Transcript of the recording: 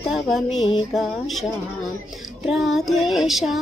तव मेघाशां राधेशा.